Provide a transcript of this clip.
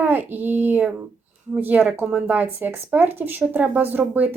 І є рекомендації експертів, що треба зробити.